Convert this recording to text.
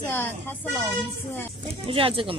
它是糯米糍。我就要这个嘛。